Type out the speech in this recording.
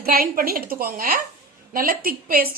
Grind பண்ணி எடுத்துக்கோங்க. நல்லா திக் பேஸ்ட்.